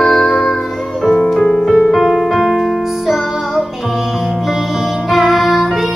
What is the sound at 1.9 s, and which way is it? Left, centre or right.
Piano, centre.